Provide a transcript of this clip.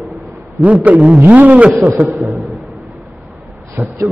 ఇంత ఇంజీనియస్ అసత్యం. సత్యం.